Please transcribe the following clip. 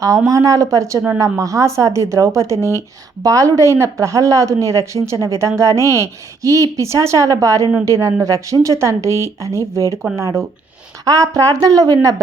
అవమానాలు పరచనున్న మహాసాధి ద్రౌపదిని, బాలుడైన ప్రహ్లాదుని రక్షించిన విధంగానే ఈ పిశాచాల బారి నుండి నన్ను రక్షించు తండ్రి అని వేడుకొన్నాడు. ఆ ప్రార్థనలో విన్న